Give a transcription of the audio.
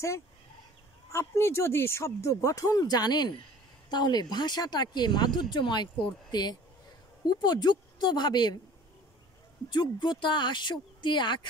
আপনি যদি শব্দ গঠন জানেন তাহলে ভাষাটাকে মাধুর্যময় করতে উপযুক্তভাবে যোগ্যতা, আসক্তি,